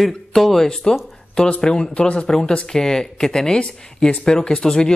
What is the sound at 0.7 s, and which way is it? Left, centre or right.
Speech, centre.